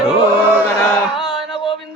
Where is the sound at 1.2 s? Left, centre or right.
Centre.